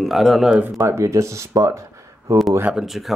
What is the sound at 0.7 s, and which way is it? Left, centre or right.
Speech, right.